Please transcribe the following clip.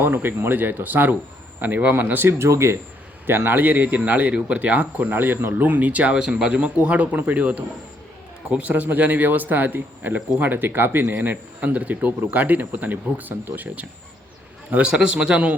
ખાવાનું કંઈક મળી જાય તો સારું. અને એવામાં નસીબ જોગે ત્યાં નાળિયેરી હતી. નાળિયેરી ઉપરથી આખો નાળિયેરનો લૂમ નીચે આવે છે અને બાજુમાં કુહાડો પણ પડ્યો હતો. ખૂબ સરસ મજાની વ્યવસ્થા હતી. એટલે કુહાડેથી કાપીને એને અંદરથી ટોપરું કાઢીને પોતાની ભૂખ સંતોષે છે. હવે સરસ મજાનું.